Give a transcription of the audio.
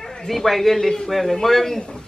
Di pral rele frè. Mwen menm.